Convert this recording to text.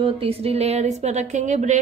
तो तीसरी लेयर इस पर रखेंगे ब्रेड।